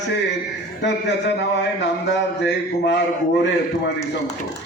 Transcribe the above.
असेल तर त्याचं नाव आहे नामदार जयकुमार गोरे. तुम्हाला सांगतो.